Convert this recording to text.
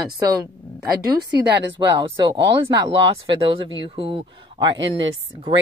So I do see that as well. So all is not lost for those of you who are in this gray.